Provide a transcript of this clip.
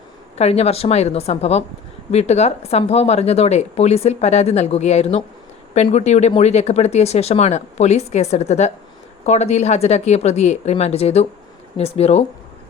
കഴിഞ്ഞ വർഷമായിരുന്നു സംഭവം. വീട്ടുകാർ സംഭവം അറിഞ്ഞതോടെ പോലീസിൽ പരാതി നൽകുകയായിരുന്നു. പെൺകുട്ടിയുടെ മൊഴി രേഖപ്പെടുത്തിയ ശേഷമാണ് പോലീസ് കേസെടുത്തത്. കോടതിയിൽ ഹാജരാക്കിയ പ്രതിയെ റിമാൻഡ് ചെയ്തു. News bureau.